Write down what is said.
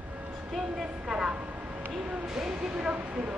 危険ですから、黄色い点字ブロックの。